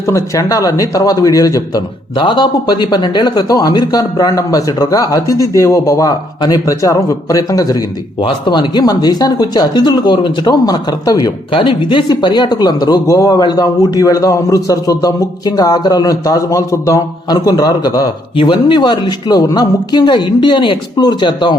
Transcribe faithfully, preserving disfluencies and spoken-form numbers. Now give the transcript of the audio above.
చేస్తున్న చండాలన్నీ తర్వాత వీడియోలో చెప్తాను. దాదాపు పది పన్నెండేళ్ల క్రితం అమీర్ ఖాన్ బ్రాండ్ అంబాసిడర్ గా అతిథి దేవో భవ అనే ప్రచారం విపరీతంగా జరిగింది. వాస్తవానికి మన దేశానికి వచ్చే అతిథులను గౌరవించడం మన కర్తవ్యం. కానీ విదేశీ పర్యాటకులందరూ గోవా వెళదాం, ఊటీ వెళదాం, అమృత్సర్ చూద్దాం, ముఖ్యంగా ఆగ్రాలోని తాజ్ మహల్ చూద్దాం అనుకుని రారు కదా. ఇవన్నీ వారి లిస్టులో ఉన్న ముఖ్యంగా ఇండియాని ఎక్స్ప్లోర్ చేద్దాం.